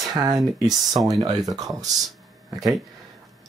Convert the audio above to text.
Tan is sine over cos, okay?